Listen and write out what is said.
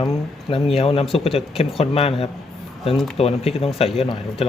น้ำเงี้ยวน้ำซุปก็จะเข้มข้นมากนะครับดังนั้นตัวน้ำพริกก็ต้องใส่เยอะหน่อยผมจะ